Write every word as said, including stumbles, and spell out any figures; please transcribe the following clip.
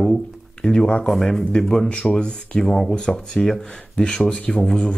Il y aura quand même des bonnes choses qui vont en ressortir, des choses qui vont vous ouvrir.